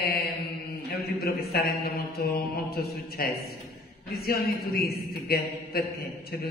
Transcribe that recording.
È un libro che sta avendo molto, molto successo. Visioni turistiche, perché ce lo